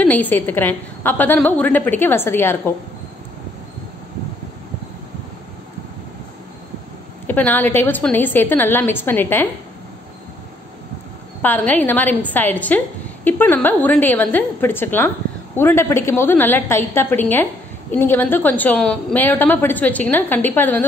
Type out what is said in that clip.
நெய் சேர்த்துக்கிறேன். அப்போ தான் நம்ம உருண்டை பிடிக்க வசதியாக இருக்கும். இப்போ 4 டேபிள் ஸ்பூன் நெய் சேர்த்து நல்லா மிக்ஸ் பண்ணிட்டேன். பாருங்கள், இந்த மாதிரி மிக்ஸ் ஆயிடுச்சு. இப்போ நம்ம உருண்டையை வந்து பிடிச்சிக்கலாம். உருண்டை பிடிக்கும் போது நல்லா டைட்டாக பிடிங்க. நீங்கள் வந்து கொஞ்சம் மேலோட்டமாக பிடிச்சி வச்சிங்கன்னா கண்டிப்பாக அது வந்து